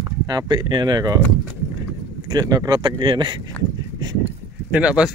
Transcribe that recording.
Apik ngene kok. Kek no kretek ngene. Enak pas.